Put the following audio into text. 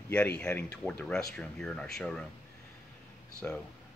Yeti heading toward the restroom here in our showroom. So.